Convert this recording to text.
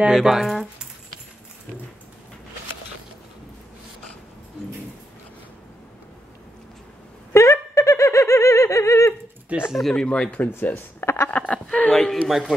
Okay, bye. This is going to be my princess. Like my